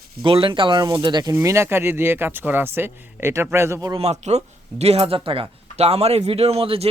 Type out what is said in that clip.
Golden কালারের মধ্যে দেখেন মিনাকারি দিয়ে কাজ করা আছে, এটার প্রাইসও পড়বে মাত্র 2000 টাকা। তো আমার এই ভিডিওর মধ্যে যে